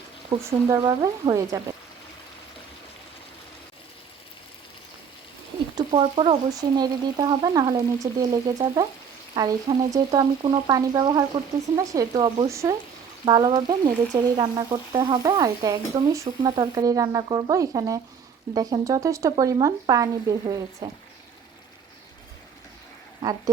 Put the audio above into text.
খুব সুন্দরভাবে হয়ে যাবে। একটু পরপর অবশ্যই নেড়ে দিতে হবে, নাহলে নিচে দিয়ে লেগে যাবে। আর এখানে যেহেতু আমি কোনো পানি ব্যবহার করতেছি না, সেহেতু অবশ্যই ভালোভাবে নেড়ে চেড়েই রান্না করতে হবে। আর এটা একদমই শুকনা তরকারি রান্না করব। এখানে দেখেন যথেষ্ট পরিমাণ পানি বের হয়েছে। আর